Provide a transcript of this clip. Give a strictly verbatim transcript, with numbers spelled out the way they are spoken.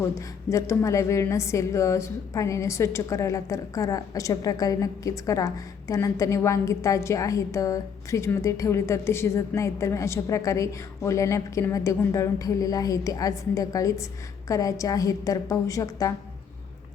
जर तुम्हाला वेळ नसेल पाण्याने स्वच्छ करायला तर करा, अशा प्रकारे नक्कीच करा. त्यानंतर वांगी ताजी आहेत, फ्रीजमध्ये ठेवली तर ते शिजत नाहीत, तर मी अशा प्रकारे ओल्या नॅपकिनमध्ये गुंडाळून ठेवलेलं आहे. ते आज संध्याकाळीच करायचे आहेत. तर पाहू शकता.